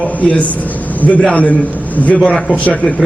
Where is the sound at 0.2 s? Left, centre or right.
Left.